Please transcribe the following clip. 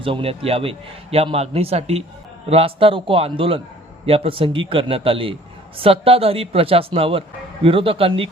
बुजवण्यात यावे या मागणीसाठी रास्ता रोको आंदोलन या प्रसंगी करण्यात आले. सत्ताधारी प्रशासनावर विरोधकांनी.